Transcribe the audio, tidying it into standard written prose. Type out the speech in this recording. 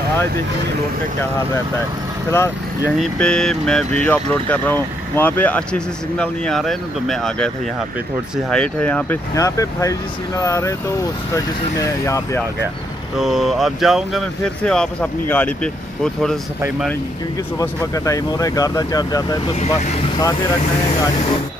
आज देखेंगे रोड का क्या हाल रहता है। फिलहाल यहीं पे मैं वीडियो अपलोड कर रहा हूँ, वहाँ पे अच्छे से सिग्नल नहीं आ रहे हैं ना, तो मैं आ गया था यहाँ पे। थोड़ी सी हाइट है यहाँ पे, यहाँ पे 5G signal आ रहे हैं, तो उस वजह से मैं यहाँ पे आ गया। तो अब जाऊँगा मैं फिर से वापस अपनी गाड़ी पे, वो थोड़ा सा सफाई मारेंगे क्योंकि सुबह सुबह का टाइम हो रहा है, गार्दा चढ़ जाता है, तो सुबह साथ ही रखना है गाड़ी को।